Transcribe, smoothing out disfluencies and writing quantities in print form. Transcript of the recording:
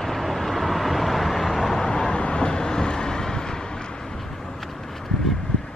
(no speech)